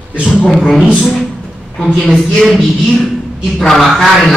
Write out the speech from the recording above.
Es un compromiso con quienes quieren vivir y trabajar en la